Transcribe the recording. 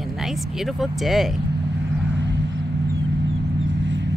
A nice, beautiful day.